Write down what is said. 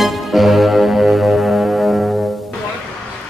(no speech)